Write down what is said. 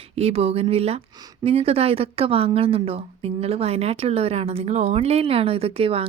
ഈ ബോഗൻവില്ല. നിങ്ങൾക്കിതാ ഇതൊക്കെ വാങ്ങണമെന്നുണ്ടോ? നിങ്ങൾ വയനാട്ടിലുള്ളവരാണോ? നിങ്ങൾ ഓൺലൈനിലാണോ ഇതൊക്കെ?